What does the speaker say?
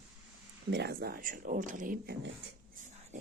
Biraz daha şöyle ortalayayım. Evet.